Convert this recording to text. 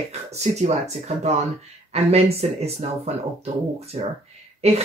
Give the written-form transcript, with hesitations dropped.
Situatie gedaan. En mensen is nou van op de hoogte.